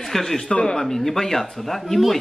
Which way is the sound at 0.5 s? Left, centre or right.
Left.